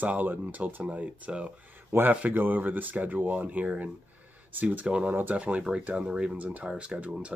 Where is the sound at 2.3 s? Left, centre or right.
Right.